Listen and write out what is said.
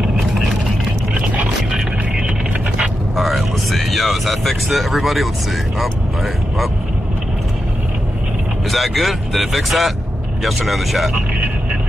All right, let's see. Yo, is that fixed it, everybody? Let's see. Up, up. Is that good? Did it fix that? Yes or no in the chat?